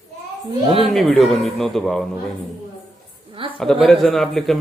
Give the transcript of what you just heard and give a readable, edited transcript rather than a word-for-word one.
म्हणून मी व्हिडिओ बनवित नव्हतो भावानो बहिणी. आता बऱ्याच जण आपले.